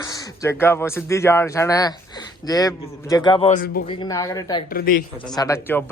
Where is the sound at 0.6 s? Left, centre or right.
Centre.